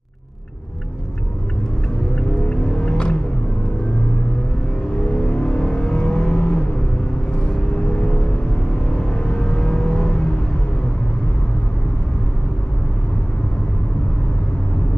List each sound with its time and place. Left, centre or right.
2.1 s music: centre
5.1 s vehicle: centre